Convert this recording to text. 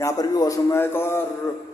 यहाँ पर भी वॉशरूम है एक और।